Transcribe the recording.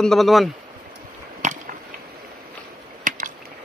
Teman-teman.